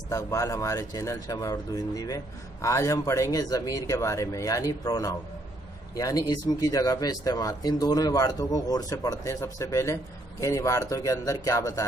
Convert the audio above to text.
इस्तकबाल हमारे चैनल शमा उर्दू हिंदी में। आज हम पढ़ेंगे ज़मीर के बारे में, यानी प्रोनाउन, यानी इस्म की जगह पे इस्तेमाल। इन दोनों इबारतों को गौर से पढ़ते हैं। सबसे पहले कि इन इबारतों के अंदर क्या बताया।